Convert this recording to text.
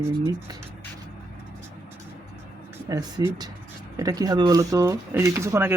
Acid, এটা কি হবে বলো তো? এই যে কিছুক্ষণ আগে।